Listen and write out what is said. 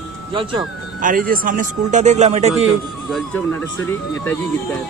জলচক। আর এই যে সামনে স্কুলটা দেখলাম, এটা কি জলচক নাটেশ্বরী নেতাজি বিদ্যালয়?